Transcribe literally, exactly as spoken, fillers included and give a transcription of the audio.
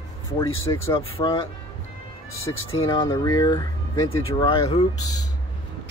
forty-six up front, sixteen on the rear, vintage Araya hoops.